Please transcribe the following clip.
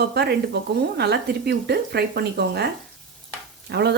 அப்போ ரெண்டு பக்கமும் நல்லா திருப்பி விட்டு ஃப்ரை பண்ணிக்கோங்க. அவ்வளோதான்.